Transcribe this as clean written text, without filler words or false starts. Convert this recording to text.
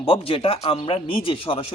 যেটা আমরা নিজে সরাসরি।